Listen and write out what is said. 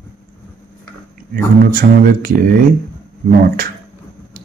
এগুলো হচ্ছে আমাদের কি এই নট.